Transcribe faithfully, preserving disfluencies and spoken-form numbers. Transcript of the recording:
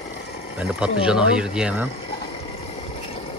Ben de patlıcana hayır diyemem.